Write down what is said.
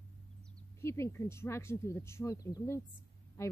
Keeping contraction through the trunk and glutes, I